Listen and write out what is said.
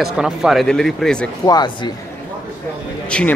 Riescono a fare delle riprese quasi cinematografiche.